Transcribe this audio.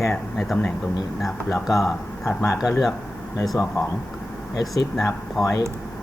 ค่ในตำแหน่งตรงนี้นะครับ แล้วก็ถัดมาก็เลือกในส่วนของ exit นะครับ point.